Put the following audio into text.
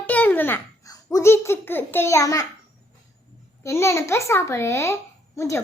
எழுதுனேன் உதித்துக்கு தெரியாம. என்னென்ன பேர் சாப்பாடு முடிஞ்ச.